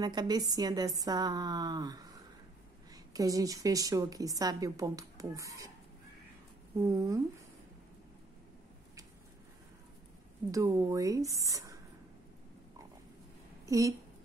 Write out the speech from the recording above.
Na cabecinha dessa que a gente fechou aqui, sabe? O ponto puff. 1, 2 e